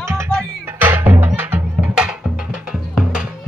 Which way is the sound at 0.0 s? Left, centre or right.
Right.